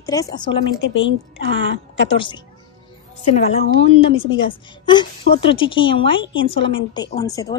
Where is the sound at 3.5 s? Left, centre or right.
Left.